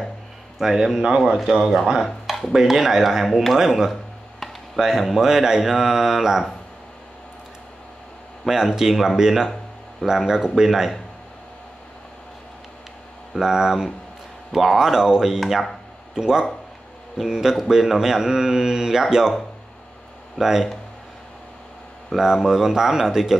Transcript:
Đây để em nói qua cho rõ ha. Cục pin dưới này là hàng mua mới mọi người. Đây hàng mới ở đây nó làm, mấy anh chuyên làm pin đó, làm ra cục pin này là vỏ đồ thì nhập Trung Quốc, nhưng cái cục pin là mấy ảnh gáp vô. Đây là 10V8 nè, tiêu chuẩn.